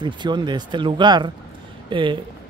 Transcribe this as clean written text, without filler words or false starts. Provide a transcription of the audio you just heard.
Descripción de este lugar.